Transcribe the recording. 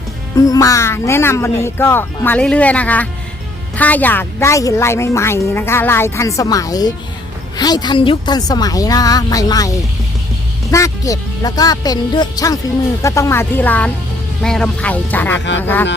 มาแนะนำวันนี้ก็มาเรื่อยๆนะคะ ถ้าอยากได้เห็นลายใหม่ ๆนะคะ ลายทันสมัย ให้ทันยุคทันสมัยนะคะ ใหม่ๆน่าเก็บแล้วก็เป็นด้วยช่างฝีมือก็ต้องมาที่ร้านแม่รำไพจารัตนะคะ